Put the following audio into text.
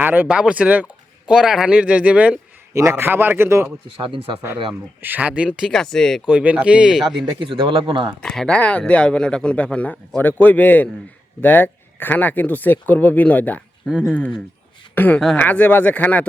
আর ওই বাবুর্চিরে কড়াটা নির্দেশ দিবেন, ইনা খাবার কিন্তু। বাবুর্চি স্বাধীন চাচারে আনবো। স্বাধীন ঠিক আছে, কইবেন কি? স্বাধীনটা কিছু দেওয়া লাগবো না? হ্যাঁ, দেওয়া হবে না, ওটা কোনো ব্যাপার না। ওরে কইবেন, দেখ খানা কিন্তু চেক করবো বিনয় দা, হুম হুম আজে বাজে খানা।